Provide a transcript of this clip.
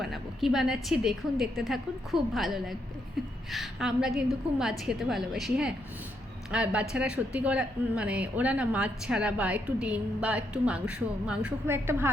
বানাবো। কি বানাচ্ছি দেখুন, দেখতে থাকুন, খুব ভালো লাগবে। আমরা কিন্তু খুব মাছ খেতে ভালোবাসি, হ্যাঁ। আর বাচ্চারা সত্যি করে মানে ওরা না মাছ ছাড়া বা একটু ডিম বা একটু মাংস খুব একটা ভালো।